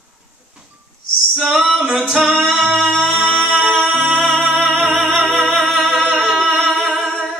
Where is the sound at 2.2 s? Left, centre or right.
Centre.